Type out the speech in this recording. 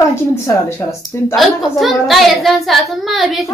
አንቺ ምን ትሰራለሽ? خلاص ትምጣና ከዛ በኋላ ትምጣ። የዛን ሰዓትማ ቤት።